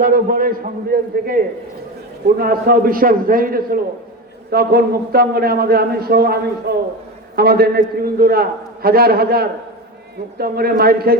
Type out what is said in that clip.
উপরে সংবিধান থেকে পূর্ণ আস্থা ও বিশ্বাস উঠে গেছিল, তখন মুক্তাঙ্গনে আমাদের আমি সহ আমাদের নেতৃবৃন্দরা হাজার হাজার মুক্তাঙ্গনে মাইর খেয়ে।